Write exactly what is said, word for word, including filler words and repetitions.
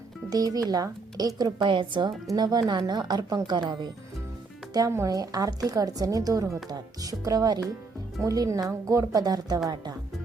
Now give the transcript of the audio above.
देवीला एक रुपयाचं नवं नाणं अर्पण करावे, त्यामुळे आर्थिक अडचणी दूर होतात. शुक्रवारी मुलींना गोड पदार्थ वाटा.